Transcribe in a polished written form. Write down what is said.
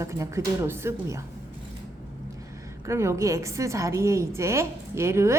그냥 그대로 쓰고요. 그럼 여기 x 자리에 이제 얘를